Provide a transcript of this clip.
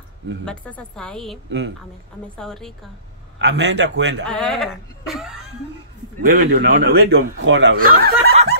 But sasa saa hii amesaurika. Ameenda kwenda. Wewe ndio unaona, wewe ndio mkora wewe.